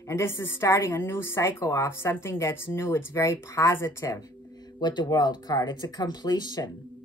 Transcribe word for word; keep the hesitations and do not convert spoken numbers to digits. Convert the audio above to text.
And this is starting a new cycle off, something that's new. It's very positive with the World card. It's a completion.